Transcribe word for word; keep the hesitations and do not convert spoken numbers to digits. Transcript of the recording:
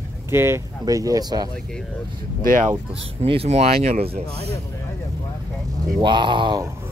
Qué belleza de autos. Mismo año los dos. Wow.